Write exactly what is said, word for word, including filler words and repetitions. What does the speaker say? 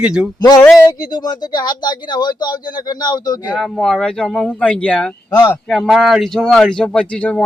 કીધું? મોરે એ કીધું મને તો કે હાથ દાગીના હોય તો આવજે, નકર ના આવતો કે. આ મોરવાઈ તો અમે શું કઈ ગયા હા કે અમારા અઢીસો માં અઢીસો પચીસો.